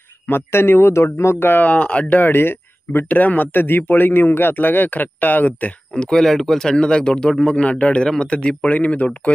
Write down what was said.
ಮತ್ತೆ ನೀವು ದೊಡ್ಡ ಮಗ್ಗ ಅಡ್ಡಾಡಿ ಬಿಟ್ಟರೆ ಮತ್ತೆ ದೀಪಾವಳಿಗೆ ನಿಮ್ಗೆ ಅತ್ಲಾಗೆ ಕರೆಕ್ಟಾಗುತ್ತೆ. ಒಂದು ಕೊಯ್ಲು ಎರಡು ಕೊಯ್ಲು ಸಣ್ಣದಾಗಿ ದೊಡ್ಡ ದೊಡ್ಡ ಮಗ್ನ ಅಡ್ಡಾಡಿದರೆ ಮತ್ತೆ ದೀಪಾವಳಿಗೆ ನಿಮಗೆ ದೊಡ್ಡ ಕೊಯ್ಲು.